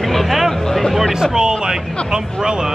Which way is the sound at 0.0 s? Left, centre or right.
Centre.